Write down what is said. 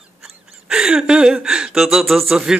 Da viel.